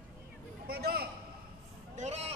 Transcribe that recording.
Kepada daerah.